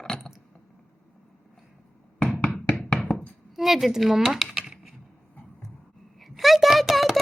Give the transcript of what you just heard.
Ne dedim ama? Haydi haydi haydi.